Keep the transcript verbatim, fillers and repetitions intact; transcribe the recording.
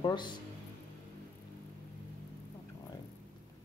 First.